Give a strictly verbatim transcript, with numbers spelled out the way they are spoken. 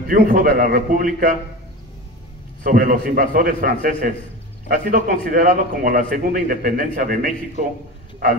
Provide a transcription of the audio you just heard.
Triunfo de la República sobre los invasores franceses ha sido considerado como la segunda independencia de México al